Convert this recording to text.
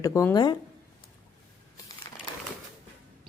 விட்டுக்கோங்க.